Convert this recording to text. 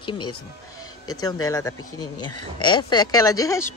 Aqui mesmo. Eu tenho dela da pequenininha. Essa é aquela de respeito.